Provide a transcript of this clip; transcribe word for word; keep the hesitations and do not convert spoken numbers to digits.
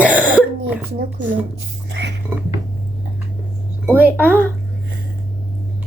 Sabun niyetine kullanırsın. Oy, aa.